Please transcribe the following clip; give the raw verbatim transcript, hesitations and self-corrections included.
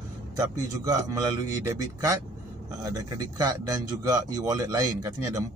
tapi juga melalui debit card uh, dan credit card dan juga e-wallet lain. Katanya ada.